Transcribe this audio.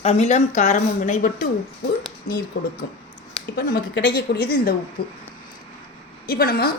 அமிலம் காரமும் வினைபட்டு உப்பு நீர் கொடுக்கும். இப்போ நமக்கு கிடைக்கக்கூடியது இந்த உப்பு. இப்போ நம்ம